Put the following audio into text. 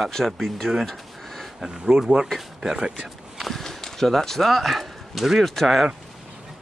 I've been doing and road work, perfect. So that's that. The rear tyre.